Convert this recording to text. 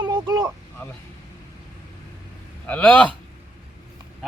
મોકલો. હાલો. હલો.